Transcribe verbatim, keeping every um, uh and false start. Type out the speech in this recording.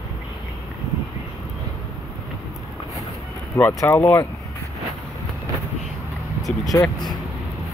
Right tail light to be checked.